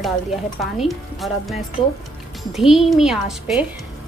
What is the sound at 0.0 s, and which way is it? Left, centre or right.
Speech, centre.